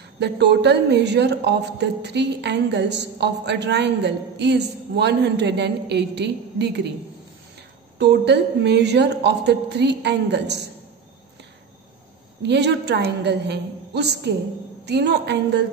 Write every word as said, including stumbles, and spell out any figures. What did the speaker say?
The total measure of the three angles of a triangle is one hundred eighty degree. Total measure of the three angles, ये जो triangle है उसके तीनों angle.